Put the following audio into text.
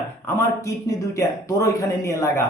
আমার কিডনি দুইটা তোর ওইখানে নিয়ে লাগা।